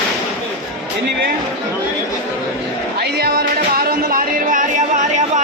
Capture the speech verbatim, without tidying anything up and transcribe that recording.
ఎన్నివి? ఐదు యాభై, అరవై, డెబ్బై, ఆరు వందలు, ఆరు ఇరవై, ఆరు యాభై, ఆరు యాభై.